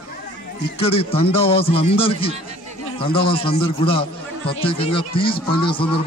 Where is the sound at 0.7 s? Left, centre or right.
Centre.